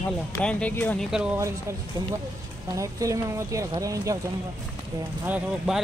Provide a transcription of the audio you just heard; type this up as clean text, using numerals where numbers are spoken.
હાલો, time થઈ ગયો, નીકળવો વાળી જમવા. પણ એકચ્યુઅલીમાં હું અત્યારે ઘરે નહીં જાઉં જમવા, કે મારે થોડુંક બહાર.